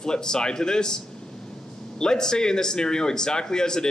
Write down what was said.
Flip side to this. Let's say in this scenario, exactly as it